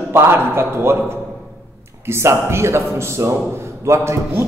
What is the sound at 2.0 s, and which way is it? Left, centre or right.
A man's voice, right.